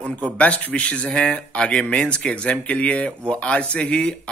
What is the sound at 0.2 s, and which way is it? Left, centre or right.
A man's voice, left.